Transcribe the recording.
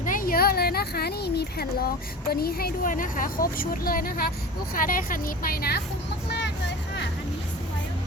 ได้เยอะเลยนะคะ นี่มีแผ่นรองตัวนี้ให้ด้วยนะคะ ครบชุดเลยนะคะ ลูกค้าได้คันนี้ไปนะคุ้มมากๆเลยค่ะคันนี้สวย